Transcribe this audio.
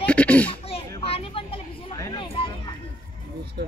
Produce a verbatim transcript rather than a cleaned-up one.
पाणी पण त्याला भिजवलं पण नाही, direct.